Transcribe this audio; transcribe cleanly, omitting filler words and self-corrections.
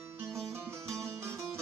(no speech)